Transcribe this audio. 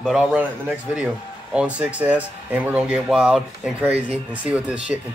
But I'll run it in the next video on 6S, and we're gonna get wild and crazy and see what this shit can.